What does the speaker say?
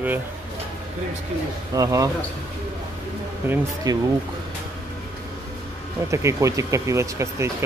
Кримський лук. Ага. Крымский лук. Вот такой котик, копилочка стоит.